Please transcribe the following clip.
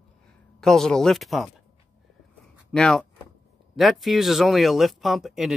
Calls it a lift pump. Now, that fuse is only a lift pump in